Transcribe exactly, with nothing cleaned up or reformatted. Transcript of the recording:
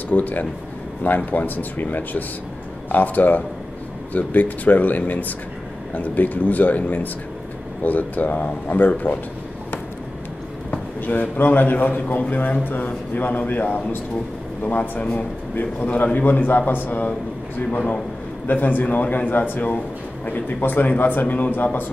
Good and nine points in three matches after the big travel in Minsk and the big loser in Minsk. Was it? Uh, I'm very proud. Takže v prvom rade veľký kompliment Ivanovi a mužstvu domácemu. Odohrali výborný zápas s výbornou defenzívnou organizáciou, aj keď tých posledných dvadsať minút zápasu.